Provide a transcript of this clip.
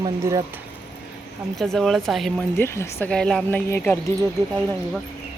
मंदिरात आमच्या जवळच आहे मंदिर, जास्त काही लांब नाही आहे, गर्दी बिर्दी काही नाही बघ.